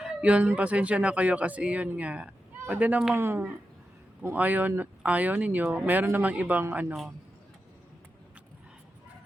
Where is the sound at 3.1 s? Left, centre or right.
Right.